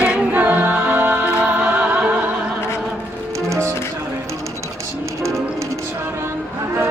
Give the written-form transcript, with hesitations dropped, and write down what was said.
그 시절에도 지금처럼.